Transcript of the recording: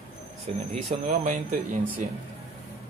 Se energiza nuevamente y enciende.